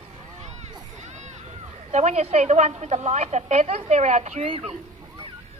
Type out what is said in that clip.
So when you see the ones with the lighter feathers, they're our juvie.